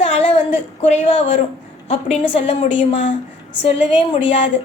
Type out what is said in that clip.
அலை வந்து குறைவாக வரும் அப்படின்னு சொல்ல முடியுமா? சொல்லவே முடியாது.